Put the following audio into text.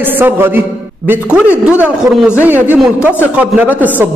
الصبغة دي؟ بتكون الدودة القرمزية دي ملتصقة بنبات الصبار.